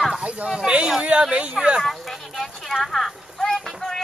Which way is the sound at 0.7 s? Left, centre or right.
Right.